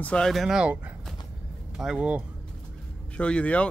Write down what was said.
Inside and out. I will show you the